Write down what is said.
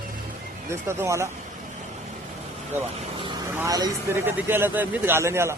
दिसतं तुम्हाला? तेव्हा मला इस्त्री कधी केलं तर मीच घालन याला.